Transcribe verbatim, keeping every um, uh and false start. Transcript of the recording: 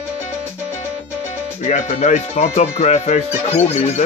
We got the nice bumped up graphics, the cool music.